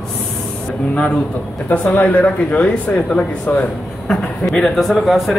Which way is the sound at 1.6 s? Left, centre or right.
Left.